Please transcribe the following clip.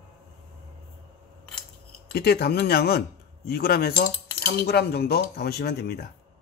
이때 담는 양은 2g에서 3g 정도 담으시면 됩니다.